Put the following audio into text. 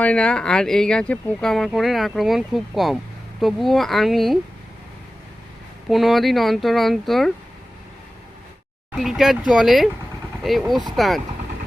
হয় না, আর এই গাছে পোকামাকড়ের আক্রমণ খুব কম। তবুও আমি 15 দিন অন্তর অন্তর 1 লিটার জলে এই ওস্তাদ।